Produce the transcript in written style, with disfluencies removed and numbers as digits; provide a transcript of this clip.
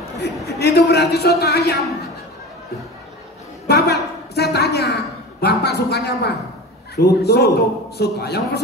Itu berarti soto ayam. Bapak, saya tanya, Bapak sukanya apa? Soto. Soto. Soto ayam apa?